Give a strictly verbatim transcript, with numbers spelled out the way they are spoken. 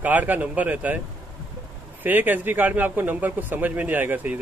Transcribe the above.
Card का number रहता है। Fake S D card में आपको नंबर कुछ समझ में नहीं आएगा सही।